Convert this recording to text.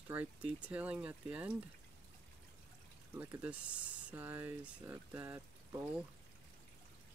Stripe detailing at the end. Look at the size of that bowl.